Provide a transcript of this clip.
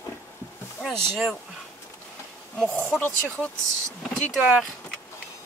En zo. Mijn gordeltje goed. Die daar.